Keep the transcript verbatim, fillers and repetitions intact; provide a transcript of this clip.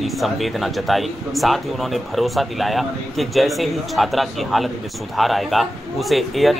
संवेदना जताई। साथ ही उन्होंने भरोसा दिलाया कि जैसे ही छात्रा की हालत में सुधार आएगा, उसे एयर।